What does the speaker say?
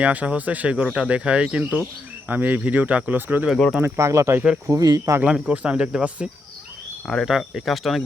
আসা হচ্ছে, সেই গরুটা দেখাই কিন্তু আমি এই ভিডিওটা ক্লোজ করে দেবো। গরুটা অনেক পাগলা টাইপের, খুবই পাগলামি করছে আমি দেখতে পাচ্ছি। আর এটা এই কাজটা অনেক।